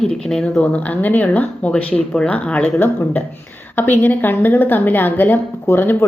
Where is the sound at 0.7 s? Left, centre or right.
Left.